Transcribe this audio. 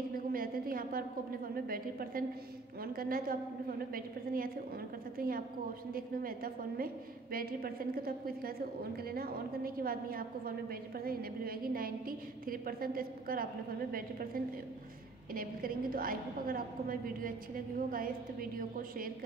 देखने को मिल जाते हैं। तो यहाँ पर आपको अपने फ़ोन में battery percent on करना है, तो आप अपने फ़ोन में बैटरी परसेंट यहाँ से ऑन कर सकते हैं। यहाँ आपको ऑप्शन देखने को मिलता है फ़ोन में बैटरी परसेंट का, तो आपको इस तरह से ऑन कर लेना। ऑन करने के बाद में यहाँ आपको फ़ोन में battery percent enable हो जाएगी 93%। तो इस प्रकार आप अपने फ़ोन में battery percent enable करेंगे। तो I hope अगर आपको हमारी वीडियो अच्छी लगी हो गाइस तो वीडियो को शेयर।